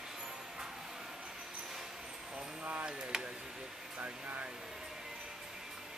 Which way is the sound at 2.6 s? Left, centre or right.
Right.